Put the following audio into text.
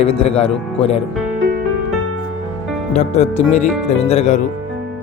రవీంద్ర గారు కోరారు. డాక్టర్ తిమ్మిరి రవీంద్ర గారు.